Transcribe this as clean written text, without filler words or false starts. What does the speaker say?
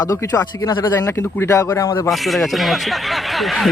আদৌ কিছু আছে কিনা সেটা জানি না, কিন্তু 20 টাকা করে আমাদের বাস চলে গেছে মনে হচ্ছে।